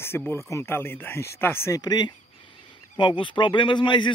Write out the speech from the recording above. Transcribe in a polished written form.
Cebola como tá linda. A gente está sempre com alguns problemas, mas